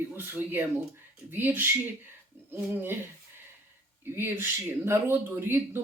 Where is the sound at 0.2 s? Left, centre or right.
Right.